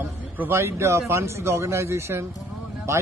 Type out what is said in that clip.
Provide funds to the organization, buy.